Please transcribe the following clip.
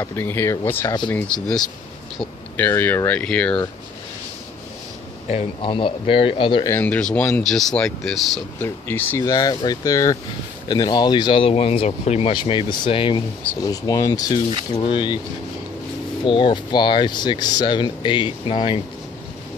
Happening here? What's happening to this area right here? And on the very other end, there's one just like this. So there, you see that right there? And then all these other ones are pretty much made the same. So there's 1, 2, 3, 4, 5, 6, 7, 8, 9,